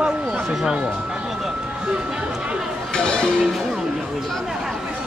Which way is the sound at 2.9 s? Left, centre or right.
Centre.